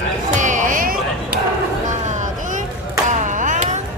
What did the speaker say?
셋, 하나, 둘, 땅.